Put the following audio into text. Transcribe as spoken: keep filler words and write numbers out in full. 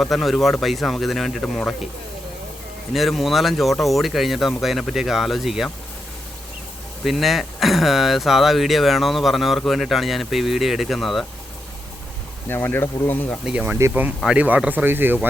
തന്നെ ഒരുപാട് പൈസ നമുക്കിതിന് വേണ്ടിയിട്ട് മുടക്കി. ഇനി ഒരു മൂന്നാലഞ്ച് ഓട്ടം ഓടിക്കഴിഞ്ഞിട്ട് നമുക്കതിനെപ്പറ്റിയൊക്കെ ആലോചിക്കാം. പിന്നെ സാധാ വീഡിയോ വേണമെന്ന് പറഞ്ഞവർക്ക് വേണ്ടിയിട്ടാണ് ഞാനിപ്പോൾ ഈ വീഡിയോ എടുക്കുന്നത്. ഞാൻ വണ്ടിയുടെ ഫുള്ളൊന്നും കാണിക്കാം. വണ്ടി ഇപ്പം അടി വാട്ടർ സർവീസ് ചെയ്യും.